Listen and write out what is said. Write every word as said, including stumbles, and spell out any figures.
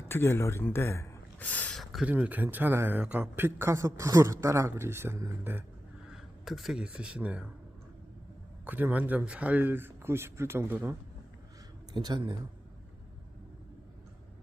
아트 갤러리인데 그림이 괜찮아요. 약간 피카소풍으로 따라 그리셨는데 특색이 있으시네요. 그림 한 점 살고 싶을 정도로 괜찮네요.